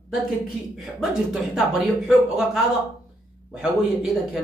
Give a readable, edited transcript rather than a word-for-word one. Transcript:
Dadka ma jirto xitaa baryo xoog oga qaada. Waxaa weeye ciidankeena.